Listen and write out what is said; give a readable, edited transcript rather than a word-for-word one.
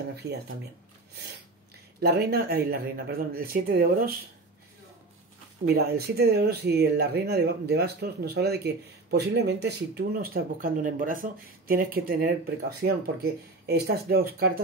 Energías también. La reina, ay, la reina, perdón, el 7 de oros. Mira, el 7 de oros y la reina de bastos nos habla de que posiblemente si tú no estás buscando un embarazo, tienes que tener precaución, porque estas dos cartas